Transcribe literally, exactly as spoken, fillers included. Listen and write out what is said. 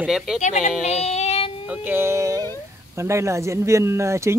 Đẹp ít man. Ok. Còn đây là diễn viên chính.